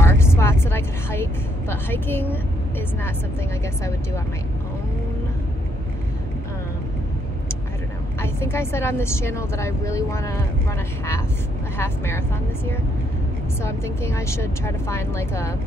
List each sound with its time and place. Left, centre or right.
0.0 s vehicle: centre
8.2 s a woman's voice: centre
13.6 s a woman's voice: centre